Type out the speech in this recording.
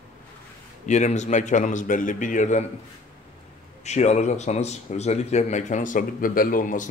Yerimiz, mekanımız belli. Bir yerden bir şey alacaksanız özellikle mekanın sabit ve belli olması.